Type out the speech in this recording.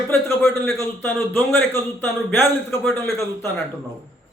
చెప్పులు ఎత్తుకపోయటం లెక్క చూస్తాను, దొంగ లెక్క చూస్తాను, బ్యాగులు ఎత్తుకపోయటం లెక్క చూస్తాను అంటున్నావు.